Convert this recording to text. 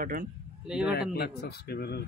Play button 1 lakh subscriber.